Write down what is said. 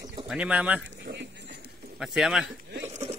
มานี่มา มา มาเสือมา